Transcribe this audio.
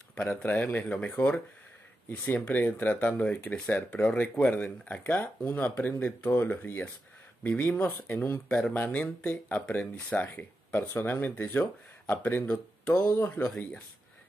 Para traerles lo mejor y siempre tratando de crecer. Pero recuerden, acá uno aprende todos los días. Vivimos en un permanente aprendizaje. Personalmente yo aprendo todos los días.